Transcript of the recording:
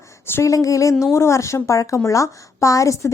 ശ്രീലങ്കയിലെ 100 വർഷം പഴക്കമുള്ള പാരിസ്ഥിതിക